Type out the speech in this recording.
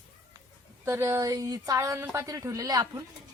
तर ही चाळण आणि पातेलं ठेवलेलं आहे आपण.